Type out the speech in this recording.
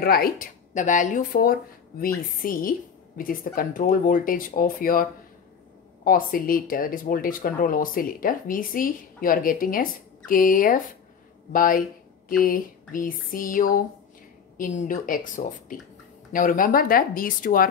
Write the value for VC, which is the control voltage of your oscillator, that is voltage control oscillator. VC you are getting as KF by KVCO into X of t. Now remember that these two are